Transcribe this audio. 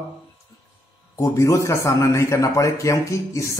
को विरोध का सामना नहीं करना पड़े, क्योंकि इस।